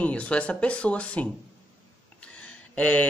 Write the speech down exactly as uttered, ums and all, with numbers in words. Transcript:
Eu sou essa pessoa, sim. É...